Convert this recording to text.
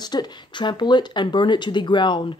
It, trample it, and burn it to the ground.